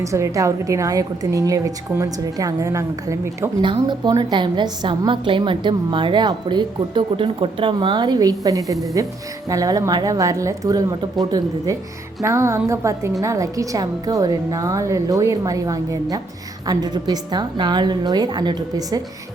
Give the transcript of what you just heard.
சொல்லிட்டு அவர்கிட்டயே நாயை கொடுத்து நீங்களே வச்சுக்கோங்கன்னு சொல்லிட்டு அங்கேருந்து நாங்கள் கிளம்பிட்டோம். நாங்கள் போன டைமில் செம்ம கிளைமேட்டு, மழை அப்படியே கொட்டு கொட்டுன்னு கொட்டுற மாதிரி வெயிட் பண்ணிட்டு இருந்தது. நல்ல வேளை மழை வரல, தூறல் மட்டும் போட்டு இருந்தது. நான் அங்கே பார்த்தீங்கன்னா லக்கி சாமுக்கு ஒரு 4 லோயர் மாதிரி வாங்கியிருந்தேன். 100 ருபீஸ் தான், 4 lower 100 rupees.